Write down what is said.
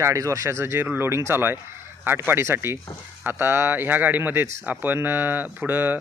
2.5 वर्षाचं जे लोडिंग चालू आहे आटपाडीसाठी, आता ह्या गाडीमध्येच आपण पुढं.